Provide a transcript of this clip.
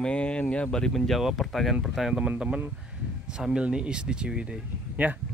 Ya, bari menjawab pertanyaan-pertanyaan teman-teman sambil niis di Ciwidey ya.